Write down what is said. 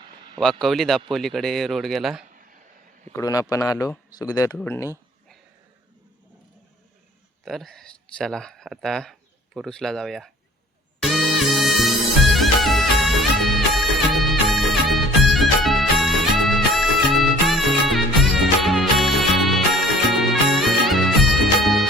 वाकवली दापोलीकडे road गेला, इकडून आपण आलो सुखदर रोडनी. तर चला आता पुरुषला जाऊया.